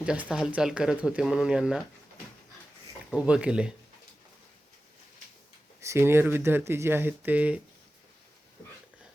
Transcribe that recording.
जास्त हालचाल करत होते म्हणून यांना उभं केले. सिनियर विद्यार्थी जे आहेत ते.